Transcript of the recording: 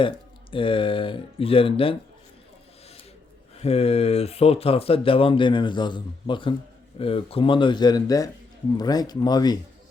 Üzerinden sol tarafta devam dememiz lazım. Bakın, kumanda üzerinde renk mavi.